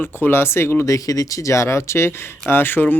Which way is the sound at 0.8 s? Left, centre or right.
Left.